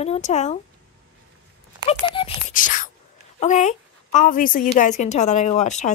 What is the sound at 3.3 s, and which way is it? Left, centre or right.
A woman's voice, left.